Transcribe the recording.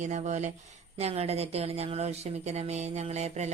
പോലെ ഞങ്ങളുടെ തെറ്റുകൾ ഞങ്ങളോട് ക്ഷമിക്കണമേ. ഞങ്ങളെ.